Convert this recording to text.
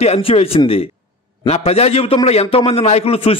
అణిచివేసింది. నా ప్రజా జీవితంలో ఎంతో మంది నాయకులను చూసి.